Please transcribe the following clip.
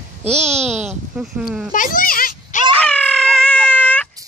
Yeah. By the way, I.